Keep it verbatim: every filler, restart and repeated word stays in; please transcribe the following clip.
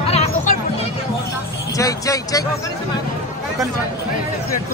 జై జై జై. ఒక్క నిమిషం.